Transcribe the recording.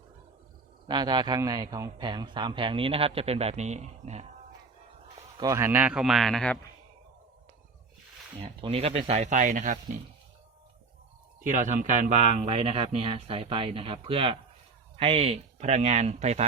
หน้าตาข้างในของแผง3แผงนี้นะครับ จะเป็นแบบนี้นะฮะ ก็หันหน้าเข้ามานะครับ เนี่ยตรงนี้ก็เป็นสายไฟนะครับนี่ ที่เราทำการวางไว้นะครับนี่ฮะสายไฟนะครับ เพื่อ ให้พลังงานไฟฟ้า